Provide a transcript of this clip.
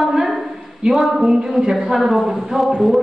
이원 공중재판으로부터 보호를.